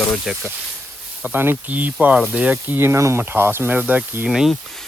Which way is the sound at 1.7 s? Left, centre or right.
Right.